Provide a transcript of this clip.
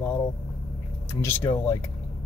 Model and just go like